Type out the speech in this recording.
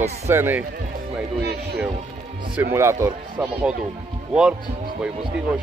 Sceny znajduje się symulator samochodu Word z Wojewódzkiego.